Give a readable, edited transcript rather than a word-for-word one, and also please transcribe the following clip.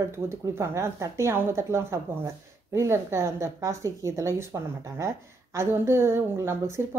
எடுத்து ஊற்றி குடிப்பாங்க. அந்த தட்டையும் அவங்க தட்டில் தான் சாப்பிடுவாங்க. வெளியில் இருக்க அந்த பிளாஸ்டிக் இதெல்லாம் யூஸ் பண்ண மாட்டாங்க. அது வந்து உங்களுக்கு நம்மளுக்கு சிரிப்பாக.